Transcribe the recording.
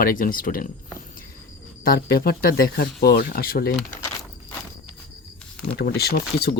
একজন স্টুডেন্ট। তার পেপারটা দেখার পর আসলে মোটামুটি সব কিছু।